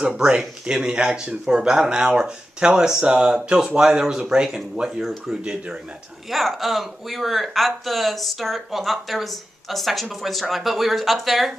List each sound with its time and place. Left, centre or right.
0.0 s speech: right
5.4 s speech: right
6.3 s speech: centre